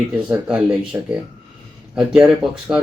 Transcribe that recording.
રીતે સરકાર લઈ શકે? અત્યારે પક્ષકારો.